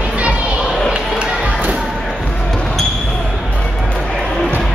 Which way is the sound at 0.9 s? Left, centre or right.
Right.